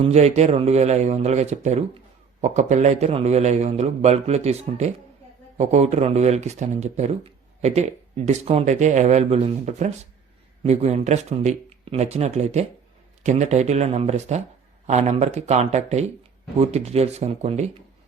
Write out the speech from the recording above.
పుంజు అయితే 2500గా చెప్పారు. ఒక్క పిల్ల అయితే 2500. బల్క్లో తీసుకుంటే ఒక్కొక్కటి 2000కి ఇస్తానని చెప్పారు. అయితే డిస్కౌంట్ అయితే అవైలబుల్ ఉందంట ఫ్రెండ్స్. మీకు ఇంట్రెస్ట్ ఉండి నచ్చినట్లయితే కింద టైటిల్లో నెంబర్ ఇస్తా, ఆ నెంబర్కి కాంటాక్ట్ అయ్యి పూర్తి డీటెయిల్స్ కనుక్కోండి.